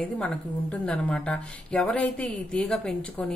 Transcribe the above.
మనకు ఉంటుందన్నమాట. ఎవరైతే ఈ తీగ పెంచుకొని